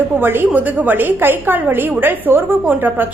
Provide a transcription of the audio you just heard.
இடுப்பு வலி, முதுகு வலி, கை கால் வலி, உடல் சோர்வு போன்ற.